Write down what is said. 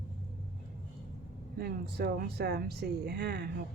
หนึ่ง สอง สาม สี่ ห้า หก